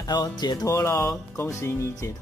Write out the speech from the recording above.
哎呦，解脱喽！恭喜你解脱。